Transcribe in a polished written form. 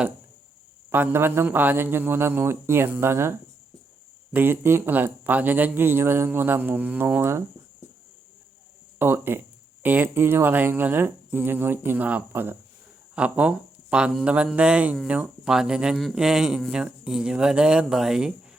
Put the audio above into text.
12-ഉം 15-ഉം കൂടെ 180. BC plus 15 20-ഉം കൂടെ 300. Okay, AC എന്ന് പറയുന്നത് 240. അപ്പോൾ 12 into 15 into 20 by.